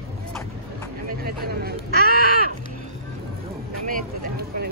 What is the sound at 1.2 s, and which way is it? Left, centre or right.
Speech, right.